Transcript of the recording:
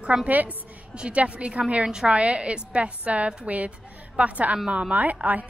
Crumpets. You should definitely come here and try it. It's best served with butter and Marmite, I